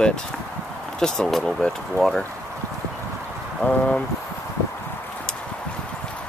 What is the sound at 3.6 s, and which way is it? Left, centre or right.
Speech, centre.